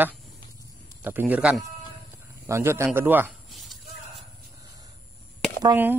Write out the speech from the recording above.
Kita pinggirkan. Lanjut yang kedua. Prong.